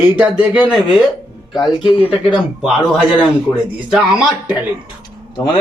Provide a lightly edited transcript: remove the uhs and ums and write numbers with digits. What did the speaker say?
এইটা দেখে নেবে, কালকে এটাকে এরকম 12,000 আমি করে দিই, এটা আমার ট্যালেন্ট। তোমাদের।